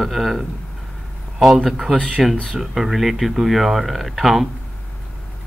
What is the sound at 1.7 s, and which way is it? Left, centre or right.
Speech, centre.